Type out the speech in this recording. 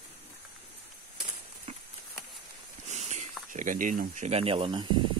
Chega nele não, chega nela, né?